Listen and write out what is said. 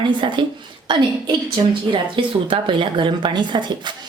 સાથે અને એક ચમચી રાત્રે સૂતા પહેલાં ગરમ પાણી સાથે.